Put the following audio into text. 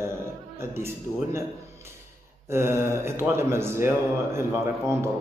ad d-iteddun. Étoile Amaziɣ, elle va répondre.